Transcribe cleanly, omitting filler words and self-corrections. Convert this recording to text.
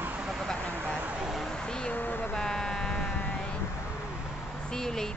Sa pagbaba ng bus. Ayan. See you. Bye-bye. See you later.